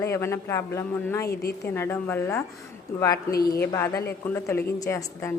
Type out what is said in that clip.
ఏమైనా ప్రాబ్లం ఉన్నా ఇది తినడం వల్ల వాటిని ఏ బాధ లేకుండా తొలగించేస్తుంది.